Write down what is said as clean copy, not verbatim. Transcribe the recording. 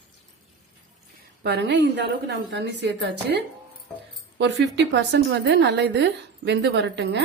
பாருங்க, இந்த அளவுக்கு நம்ம தண்ணி சேர்த்தாச்சு. ஒரு 50% வந்து நல்லா இது வெந்து வரட்டுங்க.